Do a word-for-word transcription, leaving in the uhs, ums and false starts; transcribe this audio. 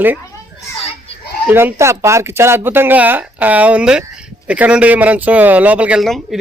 ఇదంతా పార్క్ చాలా అద్భుతంగా ఆ, ఉంది. ఇక్కడ నుండి మనం చూ- లోపలికి వెళ్దాం. ఇది.